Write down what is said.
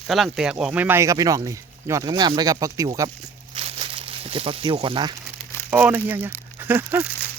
กำลังแตกออกใหม่ๆครับพี่น้องนี่ยอดงามๆเลยครับผักติ๋วครับ เก็บผักติ๋วก่อนนะ โอ้นะเฮียเฮีย